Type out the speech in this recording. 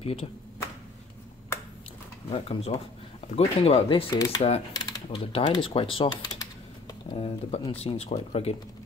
Computer. That comes off. The good thing about this is that, well, the dial is quite soft. The button seems quite rugged.